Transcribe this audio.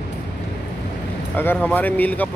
अगर हमारे मील का।